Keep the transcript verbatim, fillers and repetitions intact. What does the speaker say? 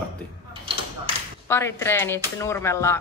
Pari treenit nurmella.